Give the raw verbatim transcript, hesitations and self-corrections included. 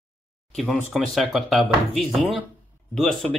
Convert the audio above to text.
Aqui vamos começar com a tábua do vizinho, duas sobre